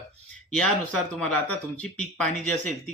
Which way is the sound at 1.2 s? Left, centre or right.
Centre.